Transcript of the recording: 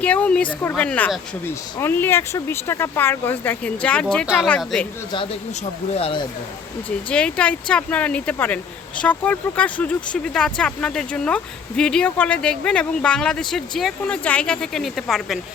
কেউ মিস করবেন না। 120। অনলি 120 টাকা পার গজ। দেখেন, যার যেটা লাগবে, যা দেখবেন সবগুলোই 2.5 হাত। জি, যেটা ইচ্ছা আপনারা নিতে পারেন। সকল প্রকার সুযোগ সুবিধা আছে আপনাদের জন্য। ভিডিও কলে দেখবেন এবং বাংলাদেশের যে কোনো জায়গা থেকে নিতে পারবেন।